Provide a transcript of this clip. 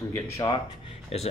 From getting shocked is